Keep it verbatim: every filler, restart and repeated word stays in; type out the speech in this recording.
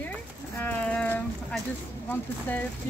Um, I just want to say a few.